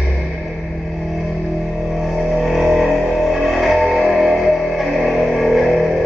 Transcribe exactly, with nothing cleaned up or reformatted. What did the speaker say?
(no speech)